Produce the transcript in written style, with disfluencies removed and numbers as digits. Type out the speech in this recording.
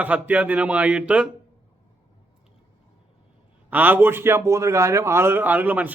ഹത്യാ ദിനമായിട്ട് ആഘോഷിക്കാൻ പോകുന്നൊരു കാര്യം ആളുകൾ.